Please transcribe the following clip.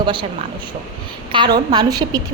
ভালোবাসার মানুষ হোক। কারণ মানুষের পৃথিবী।